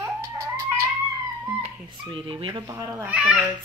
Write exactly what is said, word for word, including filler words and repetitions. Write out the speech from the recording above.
Okay, sweetie, we have a bottle afterwards.